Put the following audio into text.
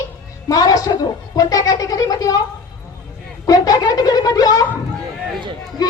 महाराष्ट्र तो. कोणत्या कॅटेगरीमध्ये हो? कोणत्या कॅटेगरीमध्ये हो?